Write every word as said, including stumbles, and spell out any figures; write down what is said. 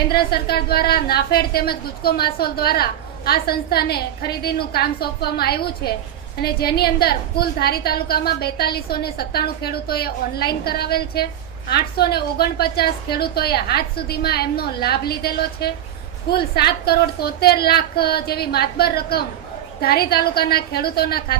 કેન્દ્ર સરકાર દ્વારા નાફેડ તેમજ ગુજકો માસોલ દ્વારા આ સંસ્થાને ખરીદીનું કામ સોંપવામાં આવ્યું છે અને જેની અંદર કુલ ધારી તાલુકામાં બેતાલીસો ને સત્તાણું ખેડૂતોએ ઓનલાઈન કરાવેલ છે. આઠસો ને ઓગણપચાસ ખેડૂતોએ આજ સુધીમાં એમનો લાભ લીધેલો છે. કુલ સાત કરોડ તોતેર લાખ જેવી માતબર રકમ ધારી તાલુકાના ખેડૂતોના ખાતા.